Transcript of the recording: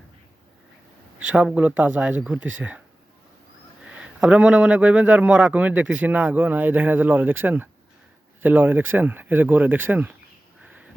সবগুলো তাজা, এই যে ঘুরতেছে। আপনারা মনে মনে কইবেন যে আর মরা কুমির দেখতেছি না গো না। এই দেখেন, এই যে লড়ে দেখছেন, এই যে লড়ে দেখছেন, এই যে ঘুরে দেখছেন।